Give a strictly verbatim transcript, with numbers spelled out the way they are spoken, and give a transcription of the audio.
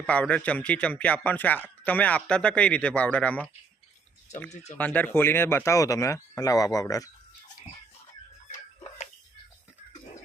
Powder ચમચી ચમચી આપવાનું છે. આ- તમે આપતા હતા કઈ રીતે પાવડર આમાં? ચમચી ચમચી. અંદર ખોલીને બતાવો તમે. લાવો આ પાવડર.